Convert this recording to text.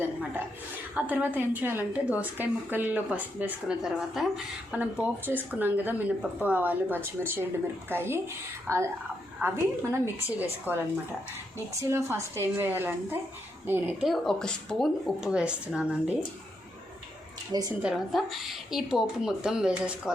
అనమాట. ఆ తర్వాత ఏం చేయాలంటే దోసకాయ ముక్కల్లో పసుపు వేసుకున్న తర్వాత మనం పోపు చేసుకున్నాం కదా మినపప్పు, ఆవాలు, పచ్చిమిర్చి, ఎండుమిరపకాయ, అవి మనం మిక్సీ వేసుకోవాలన్నమాట. మిక్సీలో ఫస్ట్ ఏం వేయాలంటే నేనైతే ఒక స్పూన్ ఉప్పు వేస్తున్నానండి. వేసిన తర్వాత ఈ పోపు మొత్తం వేసేసుకోవాలి.